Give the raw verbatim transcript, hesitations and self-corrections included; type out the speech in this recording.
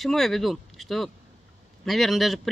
Чему я веду? Что, наверное, даже